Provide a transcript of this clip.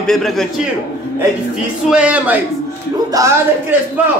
Bragantino? É difícil, é, mas não dá, né, Crespão?